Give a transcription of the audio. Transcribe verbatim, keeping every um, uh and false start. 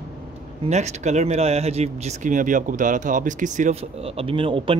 Next colour मेरा आया है जी, जिसकी मैं अभी आपको बता रहा था। आप इसकी सिर्फ अभी मैंने ओपन।